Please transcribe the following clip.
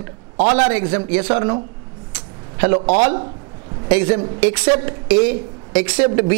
All are exempt, yes or no? Hello, all exempt except A, except B.